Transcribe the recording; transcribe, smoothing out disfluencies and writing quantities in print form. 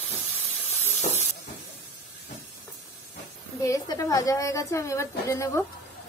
বেরেস্তাটা ভাজা হয়ে গেছে, আমি এবার তুলে নেব।